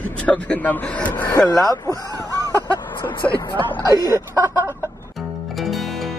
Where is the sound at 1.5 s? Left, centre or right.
Left.